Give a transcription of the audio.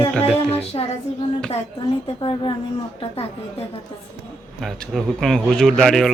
মুখটা দেখতে আমার সারা জীবনের দায়িত্ব নিতে পারবে, আমি মুখটা তাকেই দেখাতেছি। আচ্ছা, তো কোনো হুজুর দাঁড়িয়ে?